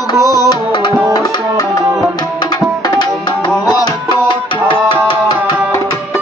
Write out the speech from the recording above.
গো সজনী বন্ধু আর কথা।